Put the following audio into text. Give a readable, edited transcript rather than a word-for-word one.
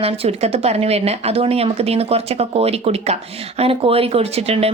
ചുരുക്കത്തിൽ പറഞ്ഞു വരുന്നത്. അതുകൊണ്ട് നമുക്ക് ഇതിൽ നിന്ന് കുറച്ചൊക്കെ കോരി കുടിക്കാം. അങ്ങനെ കോരി കുടിച്ചിട്ടുണ്ട്.